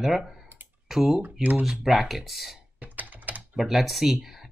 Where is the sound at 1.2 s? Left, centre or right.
Right.